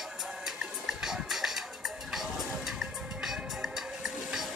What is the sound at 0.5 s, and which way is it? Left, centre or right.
Music, centre.